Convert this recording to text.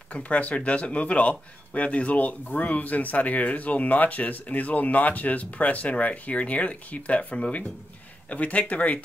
Compressor doesn't move at all. We have these little grooves inside of here, these little notches, and these little notches press in right here and here that keep that from moving. If we take the very